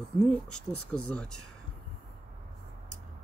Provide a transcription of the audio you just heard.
Ну, что сказать.